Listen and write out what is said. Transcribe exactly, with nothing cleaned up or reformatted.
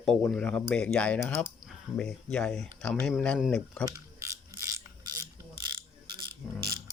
ปูนอยู่นะครับ เบรกใหญ่นะครับ เบรกใหญ่ทำให้มันแน่นหนึบครับ